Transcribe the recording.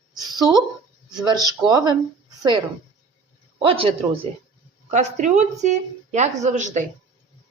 Суп з вершковим сиром. Отже, друзі, в кастрюльці, як завжди.